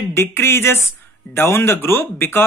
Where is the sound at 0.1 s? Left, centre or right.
Left.